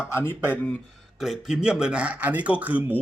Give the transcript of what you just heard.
อันนี้เป็นเกรดพรีเมียมเลยนะฮะ อันนี้ก็คือหมู